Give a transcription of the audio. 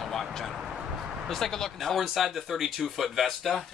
Watt generator. Let's take a look. Now we're inside the 32-foot Vesta.